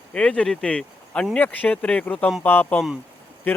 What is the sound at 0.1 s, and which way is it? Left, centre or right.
Speech, centre.